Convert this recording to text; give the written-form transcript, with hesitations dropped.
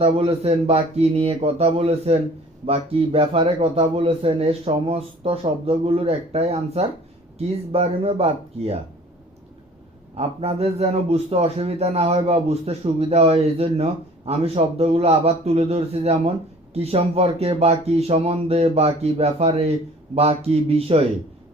বলেছেন বা কি নিয়ে কথা বলেছেন বা কি ব্যাপারে কথা বলেছেন, এর সমস্ত শব্দগুলোর একটাই আনসার, কিস বারে মে বাত কিয়া। আপনাদের যেন বুঝতে অসুবিধা না হয় বা বুঝতে সুবিধা হয়, এই জন্য আমি শব্দগুলো আবার তুলে ধরছি, যেমন কি সম্পর্কে বা কি সম্বন্ধে বা কি ব্যাপারে বা কি বিষয়ে।